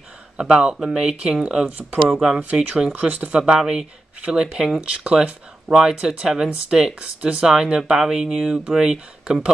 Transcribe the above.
about the making of the programme featuring Christopher Barry, Philip Hinchcliffe, writer Terence Dicks, designer Barry Newbery,